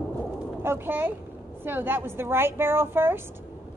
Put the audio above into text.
Okay, so that was the right barrel first.